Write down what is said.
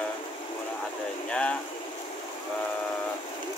Guna adanya.